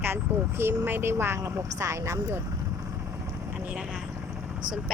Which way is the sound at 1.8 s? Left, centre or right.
Right.